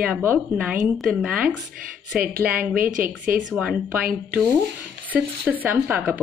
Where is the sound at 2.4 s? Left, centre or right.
Centre.